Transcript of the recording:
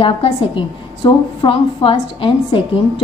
आपका second. So from first and second.